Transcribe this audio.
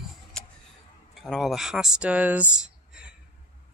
Got all the hostas.